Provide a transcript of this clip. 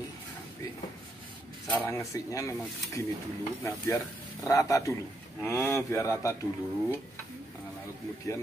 Nanti cara ngesiknya memang begini dulu. Nah, biar rata dulu. Biar rata dulu. Nah, lalu kemudian.